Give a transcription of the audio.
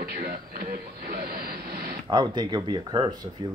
I would think it would be a curse if you